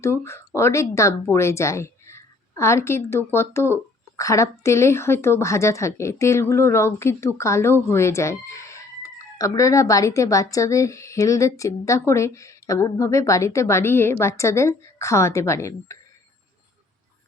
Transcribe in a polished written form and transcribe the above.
অনেক দাম পড়ে যায়। আর কিন্তু কত খারাপ তেলে হয়তো ভাজা থাকে, তেলগুলোর রঙ কিন্তু কালো হয়ে যায়। আপনারা বাড়িতে বাচ্চাদের হেলথের চিন্তা করে এমনভাবে বাড়িতে বানিয়ে বাচ্চাদের খাওয়াতে পারেন।